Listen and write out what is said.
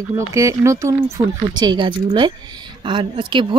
এগুলোকে নতুন ফুল ফুটছে এই গাছগুলোয়। আর আজকে ভোর।